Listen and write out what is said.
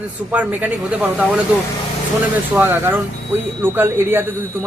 super mechanic হতে পারো তাহলে তো সোনে মে সোহাগা, কারণ ওই লোকাল এরিয়াতে যদি তোমার